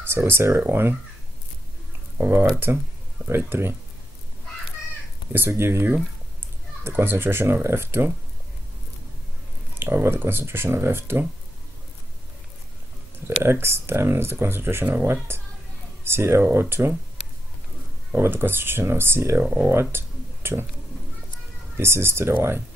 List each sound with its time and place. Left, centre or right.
0.0 s speech: right
2.1 s speech: right
5.3 s speech: right
9.8 s speech: right
13.4 s speech: right
18.1 s speech: right
19.7 s a sound: right
21.7 s speech: right